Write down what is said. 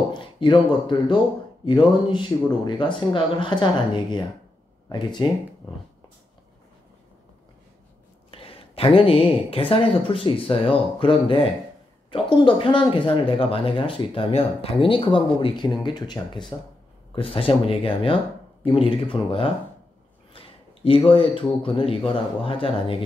이런 것들도 이런 식으로 우리가 생각을 하자라는 얘기야. 알겠지? 당연히 계산해서 풀 수 있어요. 그런데 조금 더 편한 계산을 내가 만약에 할 수 있다면 당연히 그 방법을 익히는 게 좋지 않겠어? 그래서 다시 한번 얘기하면 이 문제 이렇게 푸는 거야. 이거의 두 근을 이거라고 하자라는 얘기.